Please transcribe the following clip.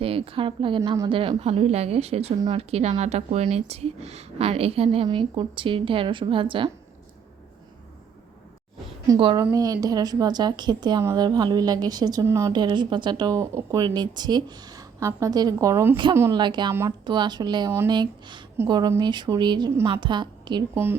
খারাপ লাগে না, আমাদের ভালোই লাগে, সেজন্য আর কি রান্নাটা করে নিচ্ছি। আর এখানে আমি করছি ঢেঁড়স ভাজা। গরমে ঢেঁড়স ভাজা খেতে আমাদের ভালোই লাগে, সেজন্য ঢেঁড়স ভাজাটাও করে নিচ্ছি। আপনাদের গরম কেমন লাগে? আমার তো আসলে অনেক গরমে শরীর মাথা কীরকম।